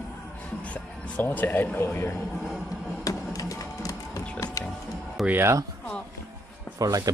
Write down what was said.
So much echo here. Interesting. Korea for like a